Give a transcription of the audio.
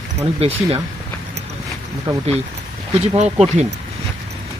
অনেক বেশি না, মোটামুটি খুঁজে পাওয়া কঠিন।